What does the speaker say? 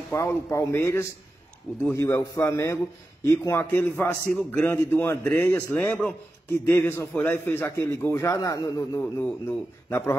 Paulo, Palmeiras, o do Rio é o Flamengo, e com aquele vacilo grande do Andreas, lembram que Davidson foi lá e fez aquele gol já na prorrogação?